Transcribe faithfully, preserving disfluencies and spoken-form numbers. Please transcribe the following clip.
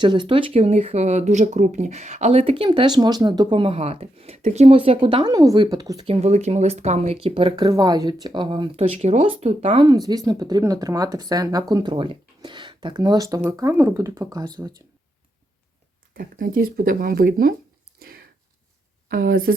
Чи листочки у них дуже крупні. Але таким теж можна допомагати. Таким ось, як у даному випадку, з такими великими листками, які перекривають точки росту, там, звісно, потрібно тримати все на контролі. Так, налаштовую камеру, буду показувати. Так, надіюсь, буде вам видно.